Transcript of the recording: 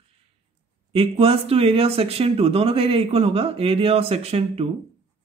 equals to area of section 2, दोनों का area equal होगा, area of section 2।